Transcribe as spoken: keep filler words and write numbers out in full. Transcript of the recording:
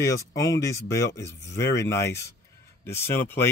On this belt is very nice. The center plate.